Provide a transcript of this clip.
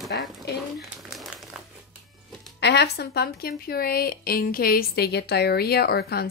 Back in. I have some pumpkin puree in case they get diarrhea or can't